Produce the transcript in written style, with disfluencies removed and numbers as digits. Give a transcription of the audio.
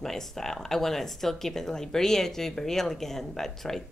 My style. I want to still keep it like very edgy, very elegant, but try